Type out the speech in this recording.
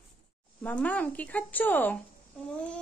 মাম্মাম কি খাচ্ছ?